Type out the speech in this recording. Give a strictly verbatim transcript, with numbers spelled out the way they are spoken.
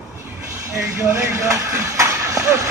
There you go, there you go.